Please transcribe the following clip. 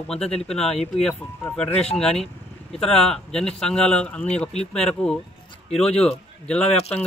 మద్దతు తెలిపిన APF federation కానీ ఇతర జర్నలిస్ట్ సంఘాల అన్ని యొక్క పిలుపు మేరకు ఈరోజు జిల్లా వ్యాప్తంగా.